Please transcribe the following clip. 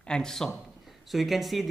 and so on. So you can see